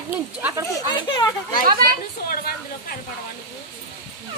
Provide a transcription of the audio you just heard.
అక్కడ.